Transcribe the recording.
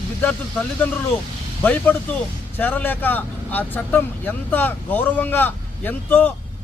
విద్యార్థుల తల్లిదండ్రులు భయపడుతూ చేరలేక ఆ చట్టం ఎంత గౌరవంగా ఎంతో